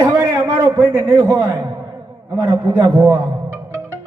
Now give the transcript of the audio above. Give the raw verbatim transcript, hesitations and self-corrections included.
હવારે અમારો પિંડ નહીં હોય, અમારા પૂજા ભુવા.